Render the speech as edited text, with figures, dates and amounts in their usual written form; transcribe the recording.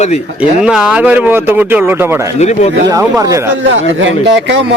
ഇന്ന് ആകെ ഒരു പോത്തും കുട്ടി ഉള്ളൂ കേട്ടോ ഇവിടെ. ഞാൻ പറഞ്ഞുതരാം. രണ്ടേക്കാ.